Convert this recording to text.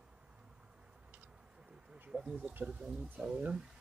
Tutaj też ładnie zaczerwiony cały.